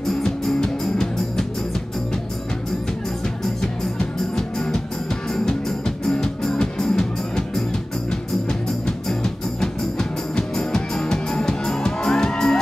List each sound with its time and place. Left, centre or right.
0.1 s music: centre
4.4 s music: centre